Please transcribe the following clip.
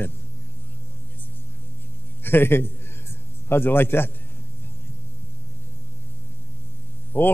Hey, how'd you like that? Oh,